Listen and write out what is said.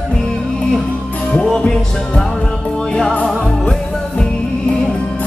你，我变成老人模样，为了你。